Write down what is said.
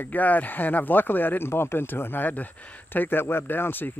God, and luckily I didn't bump into him. I had to take that web down so you could